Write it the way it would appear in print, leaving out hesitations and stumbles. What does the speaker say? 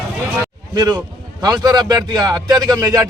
మీరు కౌన్సిలర్ అభ్యర్థిగా అత్యధిక మెజార్టీ.